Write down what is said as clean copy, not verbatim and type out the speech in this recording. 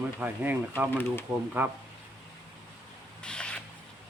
ไม้ไผ่แห้งนะครับ มาดูโคมครับ